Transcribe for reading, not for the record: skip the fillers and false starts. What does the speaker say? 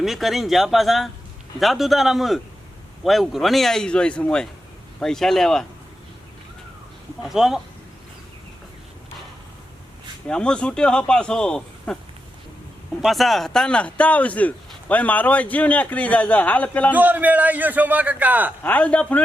મેં કરીને જા પાછા જા તું તારા આમ ઓય ઉઘરો નહીં આવી જોઈશ મોય પૈસા લેવા. પાછો આમ એમાં છૂટ્યો હો પાછો. પાછા હતા ને હતા આવશે ભાઈ, મારો આ જીવ નીકળી જાય છે. હાલ પેલા જોર મેળ આવી ગયો શોમા કાકા. હાલ ડફણું.